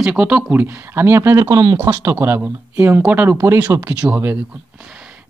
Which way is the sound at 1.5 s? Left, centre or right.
Right.